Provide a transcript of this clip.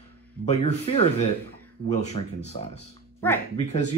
But your fear of it will shrink in size. Right. Because